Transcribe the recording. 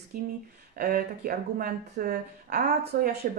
Bliskimi taki argument, a co ja się